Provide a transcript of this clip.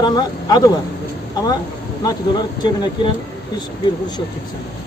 Ama adı var. Ama nakit olarak cebine giren hiçbir kuruş yok kimsenin.